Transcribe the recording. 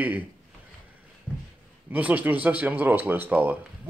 Ну, слушай, ты уже совсем взрослая стала.